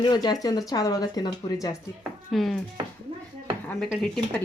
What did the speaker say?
ನೀವು ಜಾಸ್ತಿ ಅಂದ್ರೆ ಚಾದೊಳಗೆ ತಿನ್ನೋದು ಪೂರಿ ಜಾಸ್ತಿ. ಆಮೇಲೆ ಕಡೆ ಹಿಟ್ಟಿನ ಪಲ್ಯ.